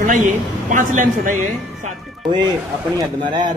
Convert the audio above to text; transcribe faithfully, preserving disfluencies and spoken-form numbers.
सुनाइए, पांच लाइन सुनाइए साथ के। ओए, अपनी हद में रह।